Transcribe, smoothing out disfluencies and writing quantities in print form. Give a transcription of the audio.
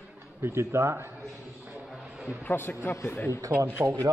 We did that. You prusicked up it then? He climbed, bolted up.